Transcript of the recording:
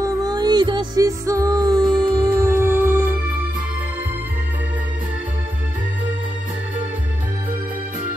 思い出しそう。